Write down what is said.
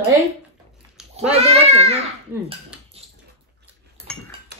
哎，不要这个钱呢。